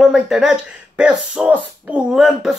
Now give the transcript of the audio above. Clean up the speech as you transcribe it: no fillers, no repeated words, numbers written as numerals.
Na internet, pessoas pulando, pessoas.